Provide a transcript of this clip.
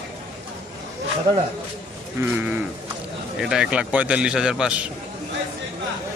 হুম, এটা 1,45,500।